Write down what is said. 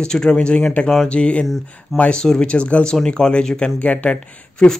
Institute of Engineering and Technology in Mysore, which is Girls Only College, you can get at